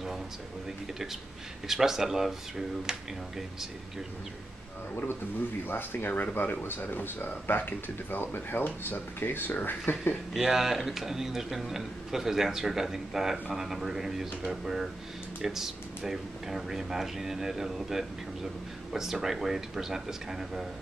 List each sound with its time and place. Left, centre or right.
1.7 s a man's voice: centre
5.7 s speech: left
10.3 s a man's voice: centre